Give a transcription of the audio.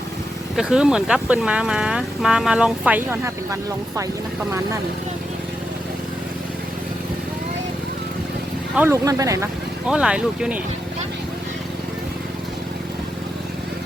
ก็คือเหมือนกับเปิ้นมาลองไฟก่อนค่ะ เป๋นวันลองไฟนะ ประมาณนั้น เอาลูกนั่นไปไหนนะ อ๋อ หลายลูกอยู่นี่